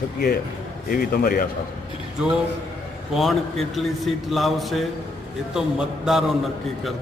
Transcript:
શકીએ એવી તમારી આશા છે? જો કોણ કેટલી સીટ લાવશે એ તો મતદારો નક્કી કરશે.